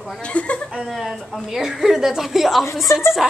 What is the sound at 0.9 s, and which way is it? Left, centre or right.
A woman's voice, centre.